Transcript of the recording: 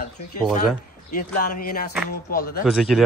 Chunki Bo'g'oz, a? Etlarim enasi bo'lib qoldida. O'zi.